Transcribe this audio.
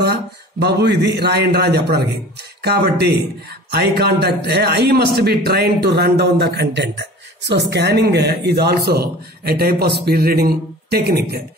బాబు ఇది రాయండి రా అని చెప్పడానికి. కాబట్టి eye contact, eye must be trained to run down the content. So scanning is also a type of speed reading technique.